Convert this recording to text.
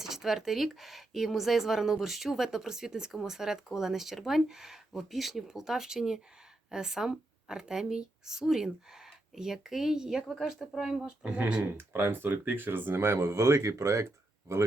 Четвертий рік і музей звареного борщу в етнопросвітницькому осередку Олени Щербань в Опішні, в Полтавщині, сам Артемій Сурін, який, як ви кажете, Prime ваш продакшн? Prime Story Pictures знімаємо великий проект.